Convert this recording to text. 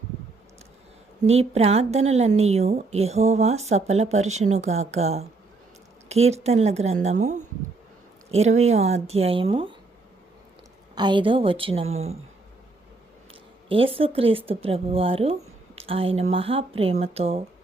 నీ ప్రార్థనలన్నీ యెహోవా సఫలపరచునుగాక. కీర్తనల గ్రంథము 20వ అధ్యాయము 5వ వచనము. యేసుక్రీస్తు ప్రభువారు ఆయన మహాప్రేమతో.